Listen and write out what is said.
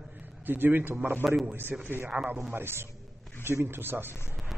Jejebintu marmarin wey, si fiican aad u mariso jejebintu saas.